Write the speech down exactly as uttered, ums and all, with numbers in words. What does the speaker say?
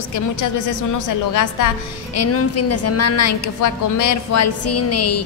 Que muchas veces uno se lo gasta en un fin de semana, en que fue a comer, fue al cine y